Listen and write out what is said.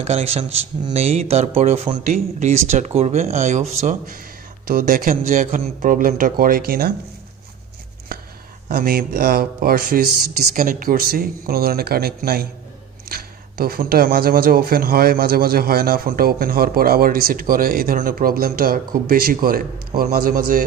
Connection নেই, তারপরে ফোনটি রিস্টার্ট করবে, I hope so. তো দেখেন যে এখন প্রবলেমটা করে কি না। আমি পাওয়ার সুইচ ডিসকানেক্ট করছি, কোনো ধরনের কানেক্ট নাই। তো ফোনটা মাঝে মাঝে ওপেন হয়, মাঝে মাঝে হয় না। ফোনটা ওপেন হওয়ার পর আবার রিসেট করে, এই ধরনের প্রবলেমটা খুব বেশি করে। আবার মাঝে মাঝে।